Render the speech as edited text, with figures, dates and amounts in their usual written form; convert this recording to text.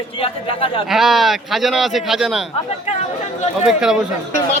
হ্যাঁ, খাজানা আছে, খাজানা। অপেক্ষার অবসান।